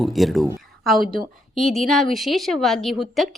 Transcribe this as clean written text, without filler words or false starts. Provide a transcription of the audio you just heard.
2. ಹೌದು, ಈ ದಿನ ವಿಶೇಷವಾಗಿ ಹುತ್ತಕ್ಕೆ.